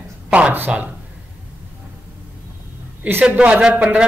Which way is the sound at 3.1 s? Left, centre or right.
Right.